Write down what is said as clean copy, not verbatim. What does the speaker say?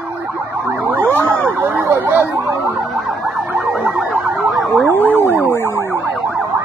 Uy.